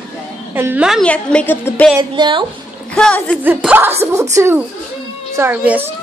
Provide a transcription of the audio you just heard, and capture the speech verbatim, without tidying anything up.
And Mommy has to make up the bed now, because it's impossible to. Sorry, miss.